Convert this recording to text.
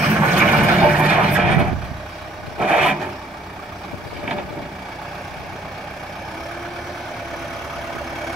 (no speech)